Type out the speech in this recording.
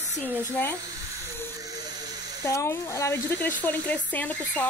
Né? Então, na medida que eles forem crescendo, pessoal,